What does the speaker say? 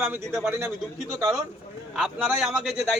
আমি দিতে পারিনি, আমি দুঃখিত। কারণ আপনারাই আমাকে যে দায়িত্ব।